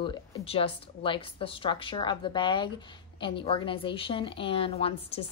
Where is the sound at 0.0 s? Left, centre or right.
Centre.